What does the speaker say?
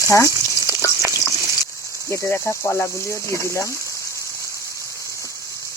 কেটে রাখা কলাগুলিও দিয়ে দিলাম।